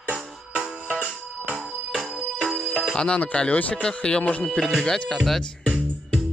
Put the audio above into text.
Она на колесиках, ее можно передвигать, катать.